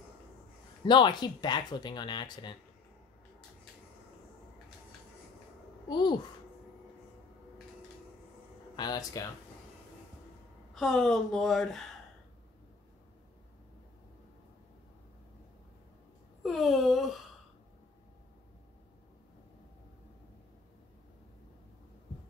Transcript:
No, I keep backflipping on accident. Ooh. Alright, let's go. Oh, Lord. Oh.